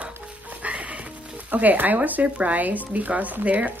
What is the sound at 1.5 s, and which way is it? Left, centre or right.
Speech, right.